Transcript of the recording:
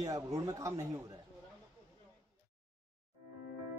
Road में काम नहीं हो रहा है।